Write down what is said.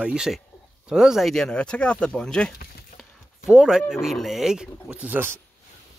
You see. So this is the idea now. I take off the bungee, fold out my wee leg, which is this.